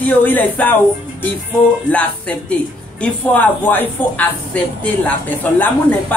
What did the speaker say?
Il est ça, oh. Il faut l'accepter. Il faut accepter la personne. L'amour n'est pas